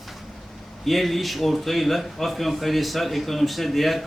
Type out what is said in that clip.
Yerli iş ortağıyla Afyonkarahisar ekonomisine değer.